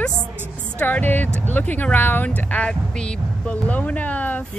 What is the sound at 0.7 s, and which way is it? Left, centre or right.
Speech, left.